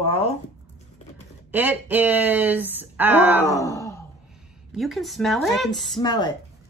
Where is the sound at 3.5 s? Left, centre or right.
Centre.